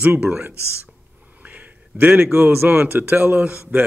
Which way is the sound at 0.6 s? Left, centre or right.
Left.